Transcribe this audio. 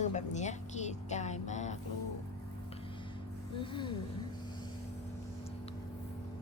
แบบเนี้ยกรีดกายมากลูก อือหือ